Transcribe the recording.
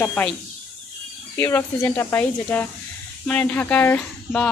পাই, pure অক্সিজেনটা পাই, যেটা মানে ঢাকার বা।